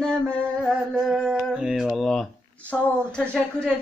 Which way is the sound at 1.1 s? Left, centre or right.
Centre.